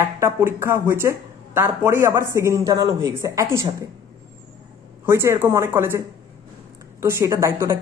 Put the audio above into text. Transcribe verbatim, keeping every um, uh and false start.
একটা পরীক্ষা হয়েছে, তারপরেই আবার সেকেন্ড ইন্টারনালও হয়ে গেছে একই সাথে, হয়েছে এরকম অনেক কলেজে। তো সেটা দায়িত্বটা।